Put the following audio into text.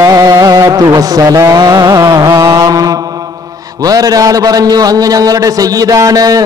വസ്സലാം. വേറൊരാൾ പറഞ്ഞു, അങ്ങ് ഞങ്ങളുടെ സയ്യിദാണ്.